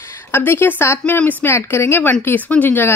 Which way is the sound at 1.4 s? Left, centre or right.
Left.